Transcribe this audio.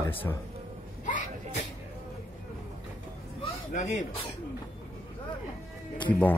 Ça. Qui bon.